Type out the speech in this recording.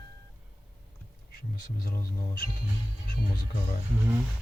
Щоб ми собі зразу знали, що там, що музика грає. Угу.